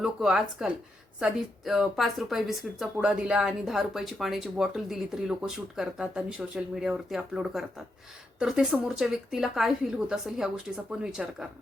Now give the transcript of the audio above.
लोक आजकाल साधी 5 रुपये बिस्किटचा पुडा दिला आणि 10 रुपयाची पाण्याची बॉटल दिली तरी लोक शूट करतात आणि सोशल मीडियावरती अपलोड करतात. तर ते समोरच्या व्यक्तीला काय फील होत असेल ह्या गोष्टीचा पण विचार करा.